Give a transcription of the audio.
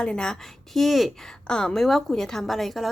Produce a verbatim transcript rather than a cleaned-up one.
เลยนะ ที่ เอ่อ ไม่ว่าคุณจะทำอะไรก็แล้ว